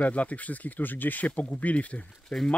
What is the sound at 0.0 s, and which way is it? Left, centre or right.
Speech, left.